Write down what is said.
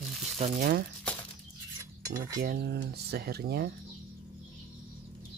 Pistonnya, kemudian sehernya.